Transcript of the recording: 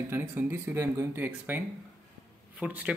Electronics. So in this video I am going to explain footstep.